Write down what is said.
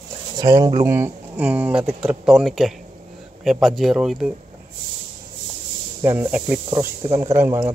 Sayang belum Matic Triptonic ya, kayak Pajero itu dan Eclipse Cross itu kan keren banget.